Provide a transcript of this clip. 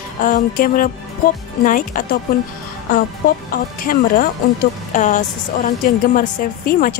Kamera pop naik ataupun pop out camera untuk seseorang tu yang gemar selfie macam.